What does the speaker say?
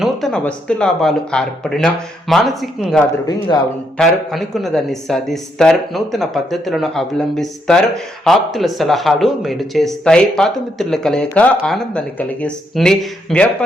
నూతన వస్తులాభాలు ఏర్పడిన మానసికంగా దృఢంగా ఉంటారు. అనుకున్నదాన్ని సాధిస్తారు. నూతన పద్ధతులను అవలంబిస్తారు. ఆప్తుల సలహాలు మేలు చేస్తాయి. పాత మిత్రుల కలయిక ఆనందాన్ని కలిగిస్తుంది. వ్యాపార